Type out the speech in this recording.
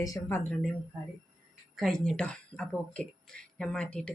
ഏകദേശം 12:45 കഴിഞ്ഞിട്ടോ. അപ്പോൾ ഓക്കെ, ഞാൻ മാറ്റിയിട്ട്.